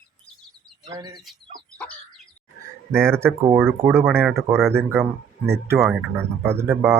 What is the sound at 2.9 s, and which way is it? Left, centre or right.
Speech, centre.